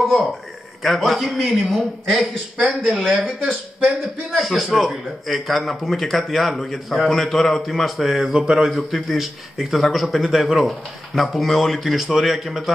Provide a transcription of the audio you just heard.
Εγώ. Όχι μίνιμουμ, έχεις 5 λέβητες, 5 πίνακες. Σωστό. Να πούμε και κάτι άλλο, γιατί θα πούνε τώρα ότι είμαστε εδώ πέρα, ο ιδιοκτήτης έχει 450 ευρώ. Να πούμε όλη την ιστορία και μετά.